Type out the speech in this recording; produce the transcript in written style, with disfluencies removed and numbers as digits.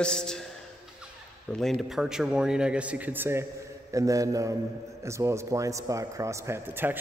Or lane departure warning, I guess you could say. And then as well as blind spot, cross path detection.